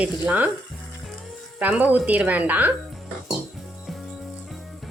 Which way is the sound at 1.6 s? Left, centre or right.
Right.